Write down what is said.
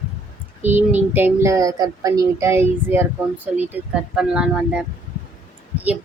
Evening டைமில் cut பண்ணி விட்டால் ஈஸியாக இருக்கும்னு சொல்லிட்டு கட் பண்ணலான்னு வந்தேன்.